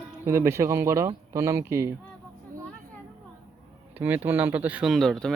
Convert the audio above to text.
তুমি তো বেশি কম করো। তোমার নাম কি? তুমি তোমার নামটা তো সুন্দর। তুমি।